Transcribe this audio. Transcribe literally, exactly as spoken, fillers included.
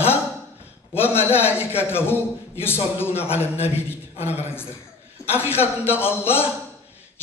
Уа малаикатаху юсаллуна алан наби дейді. Ана қараңыздар. Ақиқатында Аллах.